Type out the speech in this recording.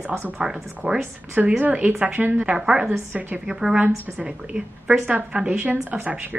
Is also part of this course. So these are the 8 sections that are part of this certificate program specifically. First up, Foundations of Cybersecurity.